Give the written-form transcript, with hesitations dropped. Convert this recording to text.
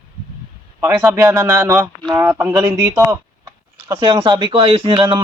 Pakisabihan na na ano, na tanggalin dito. Kasi ang sabi ko ayusin nila ng